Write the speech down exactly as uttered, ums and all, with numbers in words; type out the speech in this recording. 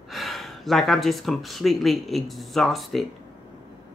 Like I'm just completely exhausted.